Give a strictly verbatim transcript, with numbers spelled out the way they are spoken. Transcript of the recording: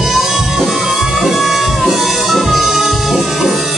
(no speech)